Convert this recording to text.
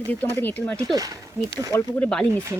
যেহেতু আমাদের এঁটেল মাটি, তো আমি একটু অল্প করে বালি মিশিয়ে।